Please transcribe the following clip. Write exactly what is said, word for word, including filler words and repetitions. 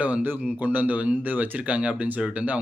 வந்து கொண்டு வந்து வந்து வச்சிருக்காங்க அப்படின்னு சொல்லிட்டு வந்து.